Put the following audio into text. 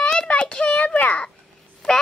My camera!